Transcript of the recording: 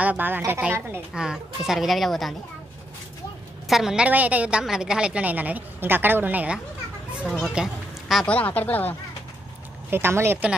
బాగా బాగా అంటే టైట్. ఈసారి విలవిల పోతుంది. సార్ ముందడి పోయి అయితే చూద్దాం మన విగ్రహాలు ఎట్లున్నాయి అనేది. ఇంకా అక్కడ కూడా ఉన్నాయి కదా. సో ఓకే, పోదాం, అక్కడ కూడా పోదాం. ఈ తమ్ముళ్ళు చెప్తున్నారు.